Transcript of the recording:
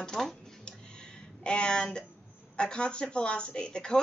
And a constant velocity. The